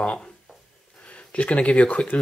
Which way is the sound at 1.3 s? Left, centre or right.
Left.